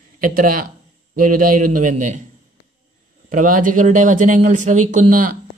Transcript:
എത്ര വലുതായിരുന്നുവെന്ന്. പ്രവാചകരുടെ വചനങ്ങൾ ശ്രവിക്കുന്ന